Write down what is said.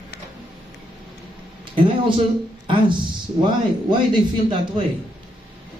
And I also ask why they feel that way.